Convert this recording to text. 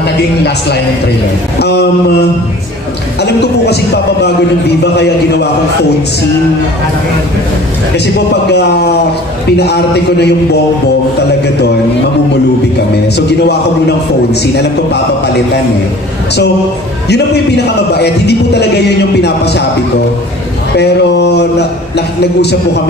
Naging last line ng trailer? Alam ko po kasing papabago ng Viva kaya ginawa kong phone scene. Kasi po pag pinaarte ko na yung bongbong talaga doon, mamumulubi kami. So ginawa ko munang phone scene. Alam ko papapalitan eh. So, yun na po yung pinakamabait. Hindi po talaga yun yung pinapasabi ko. Pero nag-usap po kami.